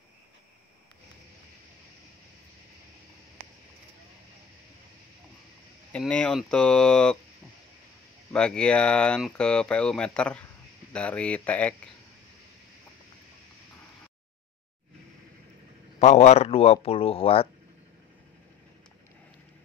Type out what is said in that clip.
Ini untuk bagian ke PU meter dari TX. Power 20 watt.